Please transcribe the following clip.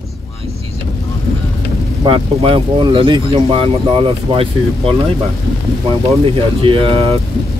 បាទពុកម៉ែបងប្អូនឥឡូវនេះខ្ញុំបានមកដល់ស្វាយស៊ីសុផុនហើយបាទពុកម៉ែបងប្អូននេះជា។